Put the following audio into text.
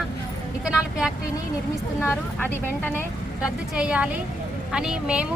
Ethanol ఫ్యాక్టరీని నిర్మిస్తున్నారు. అది వెంటనే రద్దు చేయాలి అని మేము.